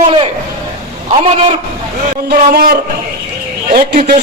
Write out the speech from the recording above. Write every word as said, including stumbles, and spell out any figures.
বলে আমাদের বন্ধুরা আমার, একটি দেশ।